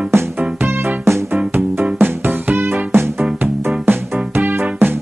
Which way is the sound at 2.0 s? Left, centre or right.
Right.